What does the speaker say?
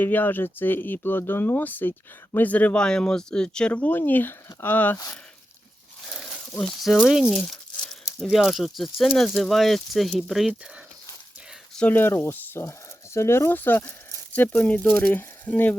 В'яжеться і плодоносить. Ми зриваємо червоні, а ось зелені в'яжуться. Це називається гібрид Солеросо. Солеросо — це помідори.